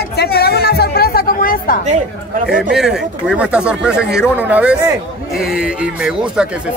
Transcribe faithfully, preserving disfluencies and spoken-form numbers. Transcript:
¿Se esperaba una sorpresa como esta? Eh, mire, tuvimos esta sorpresa en Girona una vez y, y me gusta que se